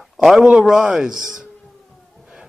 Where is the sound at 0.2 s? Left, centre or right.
Centre.